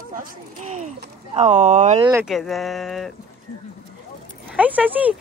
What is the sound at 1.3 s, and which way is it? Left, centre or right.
Speech, right.